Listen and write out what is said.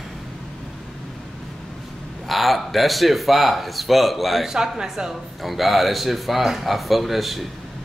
That shit fire as fuck. Like, I'm shocked myself. On God, that shit fire. I fuck with that shit.